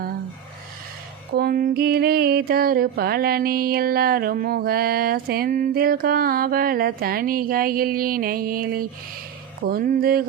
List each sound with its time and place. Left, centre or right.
1.3 s mantra: right